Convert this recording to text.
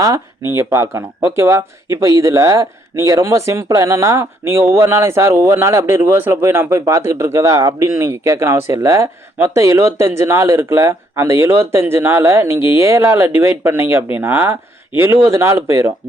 நீங்கள் பார்க்கணும். ஓகேவா? இப்போ இதில் நீங்கள் ரொம்ப சிம்பிளாக என்னென்னா, நீங்கள் ஒவ்வொரு நாளையும் சார் ஒவ்வொரு நாளும் அப்படியே ரிவர்ஸில் போய் நான் போய் பார்த்துக்கிட்டு இருக்கதா அப்படின்னு நீங்கள் கேட்கணும் அவசியம் இல்லை. மொத்தம் 75 நாள் இருக்குல்ல, அந்த 75 நாளை நீங்கள் 7ஆல் டிவைட் பண்ணீங்க அப்படின்னா 70 நாள் போயிடும்.